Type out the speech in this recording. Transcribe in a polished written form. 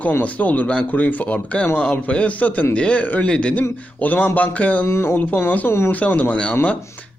Olması da olur. Ben kurayım fabrikayı ama Avrupa'ya satın diye öyle dedim. O zaman bankanın olup olmamasını umursamadım hani ama.